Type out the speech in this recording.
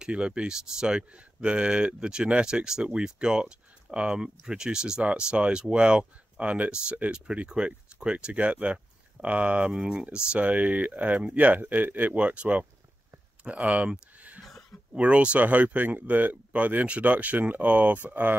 kilo beast. So the genetics that we've got produces that size well, and it's pretty quick to get there. Yeah, it works well. We're also hoping that by the introduction of